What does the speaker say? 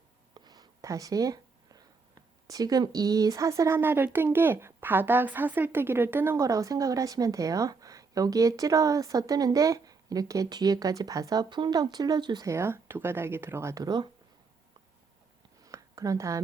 다시 지금 이 사슬 하나를 뜬 게 바닥 사슬뜨기를 뜨는 거라고 생각을 하시면 돼요. 여기에 찔러서 뜨는데 이렇게 뒤에까지 봐서 풍덩 찔러주세요. 두 가닥이 들어가도록. 그런 다음에.